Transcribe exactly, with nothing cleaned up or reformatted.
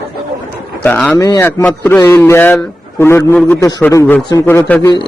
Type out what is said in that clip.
তা আমি একমাত্র এই লেয়ার পুলেট মুরগিতে সঠিক ভ্যাকসিন করে থাকি।